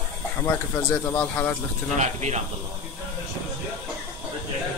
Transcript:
حماية كفرزيتا بعض حالات الاختناق. كبير عبد الله.